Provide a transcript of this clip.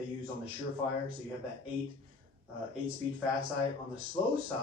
They use on the Surefire, so you have that 8-speed fast side. On the slow side,